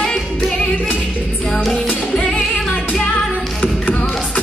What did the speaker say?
Hey baby, tell me your name, I got it. And it comes.